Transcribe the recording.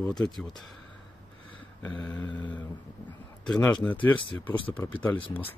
Вот эти вот дренажные отверстия просто пропитались маслом.